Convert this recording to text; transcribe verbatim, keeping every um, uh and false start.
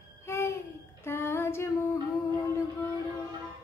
এক তাজমহল গড়ো।